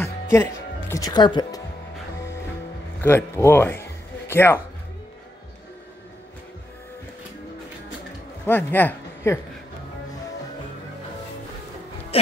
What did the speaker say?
Get it. Get your carpet. Good boy. Kel. Come on, yeah, here.